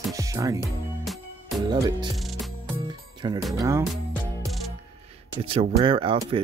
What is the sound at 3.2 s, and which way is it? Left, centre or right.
Speech, centre.